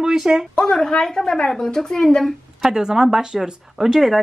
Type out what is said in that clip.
Bu işe? Olur, harika bir haber, buna çok sevindim. Hadi o zaman başlıyoruz. Önce veda.